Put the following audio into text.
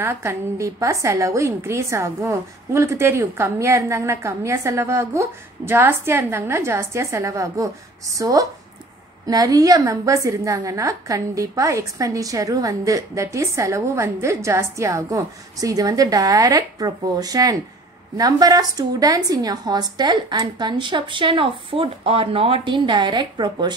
கண்டிப்பாக செலவு இன்க்ரீஸ் ஆகும். உங்களுக்கு தெரியும், கம்மியாக இருந்தாங்கன்னா கம்மியாக செலவாகும், ஜாஸ்தியாக இருந்தாங்கன்னா ஜாஸ்தியாக செலவாகும். ஸோ நிறைய மெம்பர்ஸ் இருந்தாங்கன்னா கண்டிப்பாக எக்ஸ்பெண்டிச்சரும் வந்து, that is செலவு வந்து ஜாஸ்தி ஆகும். ஸோ இது வந்து direct proportion. Number of students in a hostel and consumption of food are not in direct proportion.